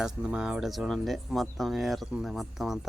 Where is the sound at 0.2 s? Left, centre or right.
Centre.